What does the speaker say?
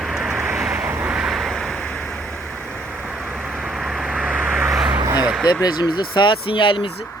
Evet, debriyajımızı, sağ sinyalimizi.